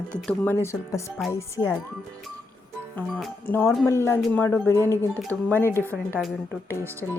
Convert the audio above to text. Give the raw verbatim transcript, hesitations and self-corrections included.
ಮತ್ತು ತುಂಬಾ ಸ್ವಲ್ಪ ಸ್ಪೈಸಿಯಾಗಿ, ನಾರ್ಮಲ್ಲಾಗಿ ಮಾಡೋ ಬಿರಿಯಾನಿಗಿಂತ ತುಂಬಾ ಡಿಫ್ರೆಂಟ್ ಆಗಿ ಉಂಟು ಟೇಸ್ಟಲ್ಲಿ.